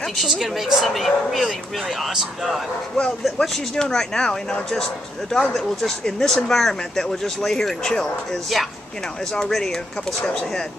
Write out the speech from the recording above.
I think she's going to make somebody a really, really awesome dog. Well, what she's doing right now, you know, just a dog that will just, in this environment, that will just lay here and chill is, you know, is already a couple steps ahead.